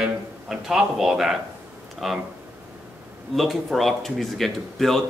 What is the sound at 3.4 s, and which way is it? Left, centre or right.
Speech, centre.